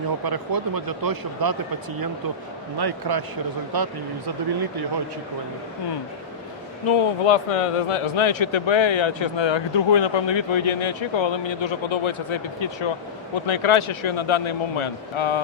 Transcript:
Нього переходимо для того, щоб дати пацієнту найкращі результати і задовільнити його очікування. Ну, власне, знаючи тебе, я, чесно, другої, напевно, відповіді не очікував, але мені дуже подобається цей підхід, що от найкраще, що є на даний момент.